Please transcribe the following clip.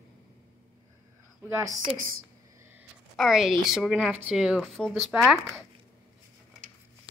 We got 6. Alrighty, so we're gonna have to fold this back.